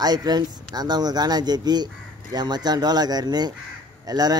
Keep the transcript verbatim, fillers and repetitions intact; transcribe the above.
Hi friends, நான் தான் உங்கள் கானா ஜேபி. என் மச்சான் டோலாக்காரன்னு. எல்லாரும்.